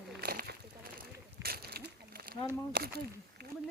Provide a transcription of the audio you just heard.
Normal.